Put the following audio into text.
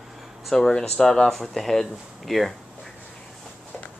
So we're going to start off with the head gear.